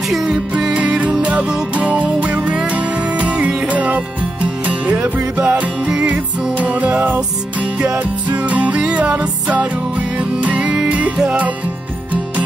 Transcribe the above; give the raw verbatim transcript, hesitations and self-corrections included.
Keep it and never grow weary. Help. Everybody needs someone else. Get to the other side with me. Help.